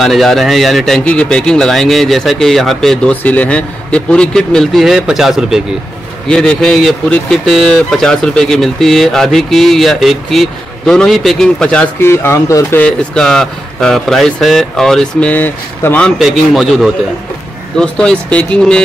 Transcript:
लगाने जा रहे हैं, यानी टैंकी की पैकिंग लगाएंगे। जैसा कि यहाँ पे दो सीले हैं, ये पूरी किट मिलती है 50 रुपए की। ये देखें, ये पूरी किट 50 रुपए की मिलती है, आधी की या एक की, दोनों ही पैकिंग 50 की आम तौर पे इसका प्राइस है और इसमें तमाम पैकिंग मौजूद होते हैं। दोस्तों, इस पैकिंग में।